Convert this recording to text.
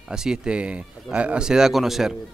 Así se da a conocer.